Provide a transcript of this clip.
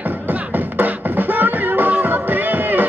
Who do you wanna be?